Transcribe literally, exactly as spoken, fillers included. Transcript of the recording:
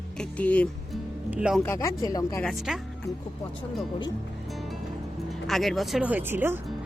একটি লঙ্কা গাছ, যে লঙ্কা গাছটা আমি খুব পছন্দ করি, আগের বছর হয়েছিল।